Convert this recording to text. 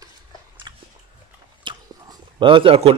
لا تأكل.